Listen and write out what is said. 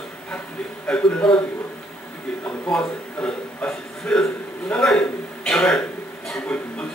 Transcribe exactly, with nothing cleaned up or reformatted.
パッて、はい、これで離してください。次、あの、かわして、離して、足滑らせて、長いと長いとここへどっち。